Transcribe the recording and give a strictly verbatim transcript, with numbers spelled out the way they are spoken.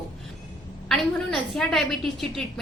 आणि म्हणूनच ह्या डायबिटीसची ट्रीटमेंट.